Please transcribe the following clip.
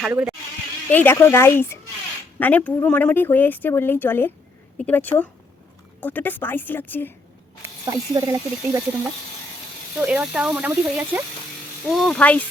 ভালো করে এই দেখো গাইস, মানে পুরো মোটামুটি হয়ে এসছে বললেই চলে। দেখতে পাচ্ছ কতটা স্পাইসি লাগছে, স্পাইসি কতটা লাগছে দেখতেই পাচ্ছ তোমরা। তো এরটাও মোটামুটি হয়ে গেছে। ও ভাই।